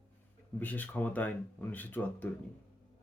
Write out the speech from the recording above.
বিশেষ ক্ষমতা আইন 1974 নিয়ে।